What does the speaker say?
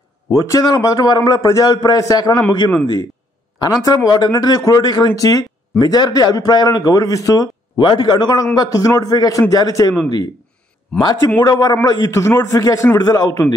వచ్చే నెల మొదటి వారంలో ప్రజాభిప్రాయ సేకరణ ముగియనుంది. అనంతరం వాటన్నింటినీ క్రోడీకరించి మెజారిటీ అభిప్రాయాలను గౌరవిస్తూ వాటికి అనుగుణంగా తుది నోటిఫికేషన్ జారీ చేయనుంది. మార్చి మూడో వారంలో ఈ తుది నోటిఫికేషన్ విడుదల అవుతుంది.